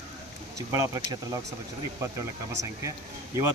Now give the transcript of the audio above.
ಚಿಕ್ಕಬಳ್ಳಾಪುರ ಕ್ಷೇತ್ರ ಲೋಕಸಭಾ ಕ್ಷೇತ್ರ 27ನೇ ಕ್ರಮ ಸಂಖ್ಯೆ. ಇವತ್ತು.